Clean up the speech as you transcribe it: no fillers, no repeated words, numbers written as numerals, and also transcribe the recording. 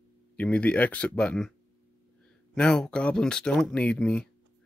Give me the exit button. No, goblins don't need me.